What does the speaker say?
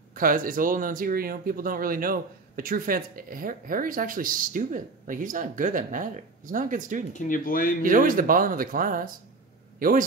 Because it's a little known secret, you know, people don't really know. But true fans, Harry's actually stupid. Like, he's not good at magic. He's not a good student. Can you blame him? He's always the bottom of the class. He always